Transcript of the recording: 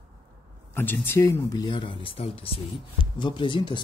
Agenția Imobiliară Alistal TSI vă prezintă.